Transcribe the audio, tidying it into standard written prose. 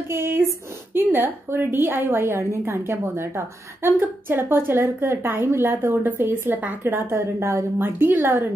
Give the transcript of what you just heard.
Case ഇന്ന് ഒരു DIY ആണ് ഞാൻ കാണിക്കാൻ പോകുന്നത് കേട്ടോ. നമുക്ക് ചിലപ്പോൾ ചിലർക്ക് ടൈം ഇല്ലാത്തതുകൊണ്ട് ഫേസിൽ പാക്ക് ഇടാത്തവരുണ്ടാവും, മടിയുള്ളവരുണ്ടാവും.